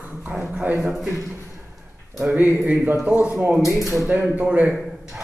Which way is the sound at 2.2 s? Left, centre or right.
Right.